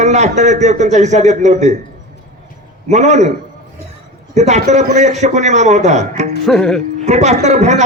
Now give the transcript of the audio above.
त्यांना असणारे देव त्यांचा हिस्सा देत नव्हते. म्हणून तिथं असताना पुन्हा एक शकुनी मामा होता. खूप असताना भयान.